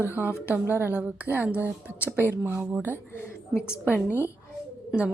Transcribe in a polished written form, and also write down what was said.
ஒரு half tumbler அளவுக்கு அந்த பச்சை பயிர் மாவோட மிக்ஸ் பண்ணி இந்த.